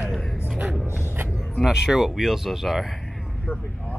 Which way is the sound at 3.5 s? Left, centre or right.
Left.